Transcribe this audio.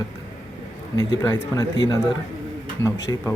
आणि याची प्राईस पण आहे 3900. पाहू.